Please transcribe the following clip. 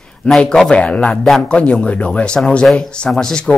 Nay có vẻ là đang có nhiều người đổ về San Jose, San Francisco.